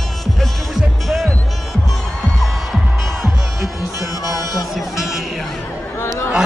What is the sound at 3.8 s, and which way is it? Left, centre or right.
Music, left.